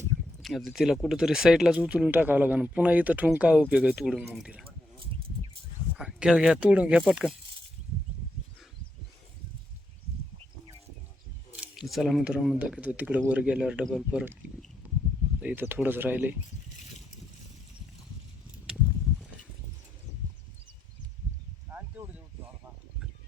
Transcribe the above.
आता तिला कुठंतरी साईडलाच उचलून टाकावं लागेल, पुन्हा इथं ठेवून काय उपयोग आहे तोडून मग तिला. हा, घ्या घ्या, तोडून घ्या पटकन. चला मित्रांनो, दाखवतो तिकडे वर गेल्यावर डबल परत. इथं थोडंच राहिले. आणि तेवढं.